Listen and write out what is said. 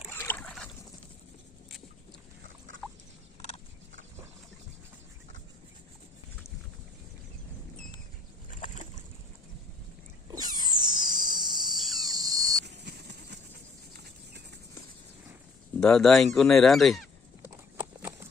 దా దా, ఇంకున్నాయి రాన్రి.